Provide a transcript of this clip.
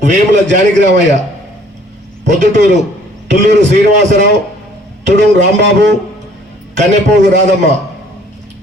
Vemula Janakiramaiah, Proddatur Tulluru Srinivasarao, Tudum Rambabu, Kannepogu Radhamma.